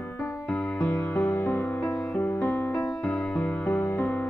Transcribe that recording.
(no speech)